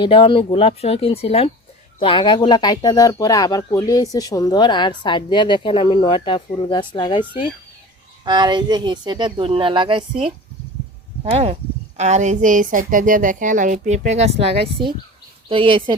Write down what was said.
এটাও আমি গোলাপ সহ কিনছিলাম। তো আগাগুলা কাইটা দেওয়ার পরে আবার কলি হয়েছে সুন্দর। আর সাইড দিয়ে দেখেন আমি 9টা ফুল গাছ লাগাইছি। আর এই যে এই সাইডে দন্যা লাগাইছি, হ্যাঁ। আর এই যে এই সাইডটা দিয়ে দেখেন আমি পেঁপে গাছ লাগাইছি। তো এই সাইড।